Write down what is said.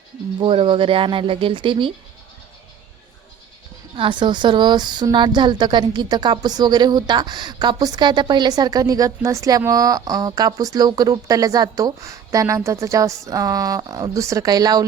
Bore वगैरे आणायला गेलते मी. असं सर्व सुनाट झालं होतं, कारण की इथं कापूस वगैरे होता. कापूस काय आता पहिल्यासारखा निघत नसल्यामुळं कापूस लवकर उपटायला जातो. त्यानंतर त्याच्यावर दुसरं काही लावलं.